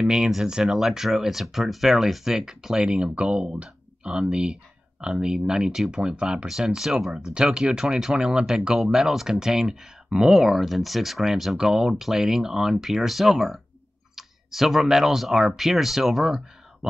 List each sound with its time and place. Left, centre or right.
0.7 s speech: centre